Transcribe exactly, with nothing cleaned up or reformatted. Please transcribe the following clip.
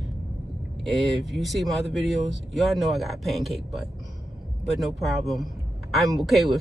If you see my other videos, y'all know I got a pancake butt, but no problem. I'm okay with